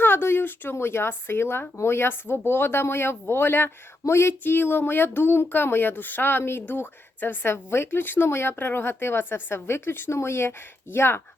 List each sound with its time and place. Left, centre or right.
0.0 s speech: left